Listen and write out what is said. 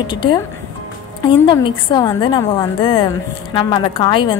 விட்டுட்டு இந்த மிக்ஸை வந்து நம்ம அந்த காய் வந்து.